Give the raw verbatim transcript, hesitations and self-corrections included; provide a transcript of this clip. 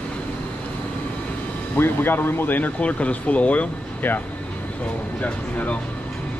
We, we got to remove the intercooler because it's full of oil. Yeah. So we got to clean that up.